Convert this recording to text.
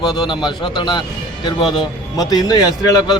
ಇರ್ಬೋದು, ನಮ್ಮ ಅಶ್ವತ್ಥಣ್ಣ ಇರ್ಬೋದು, ಮತ್ತು ಇನ್ನೂ ಹೆಸರು ಹೇಳಕ್ ಹೋದ್ರೆ.